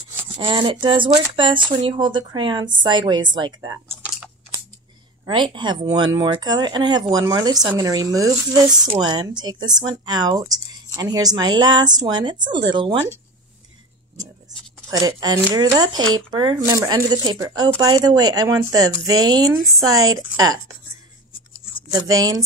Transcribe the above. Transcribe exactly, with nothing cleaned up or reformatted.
And it does work best when you hold the crayon sideways like that. All right, I have one more color and I have one more leaf, so I'm gonna remove this one, take this one out, and here's my last one. It's a little one. Put it under the paper. Remember, under the paper. Oh, by the way, I want the vein side up. The vein